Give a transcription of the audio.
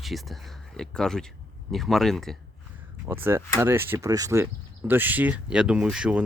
Чисте, як кажуть, ні хмаринки. Оце нарешті прийшли дощі. Я думаю, що вони.